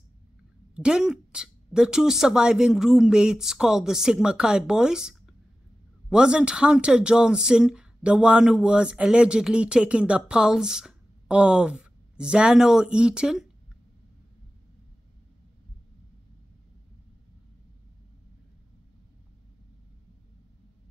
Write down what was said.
Didn't the two surviving roommates call the Sigma Chi boys? Wasn't Hunter Johnson the one who was allegedly taking the pulse of Zano Eaton?